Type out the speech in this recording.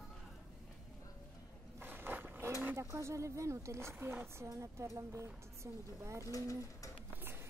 E da cosa le è venuta l'ispirazione per l'ambientazione di Berlin?